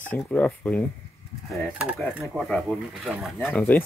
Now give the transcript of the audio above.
5 já foi, né? É, se o cara não encontrar, vou o tamanho, né? Não tem.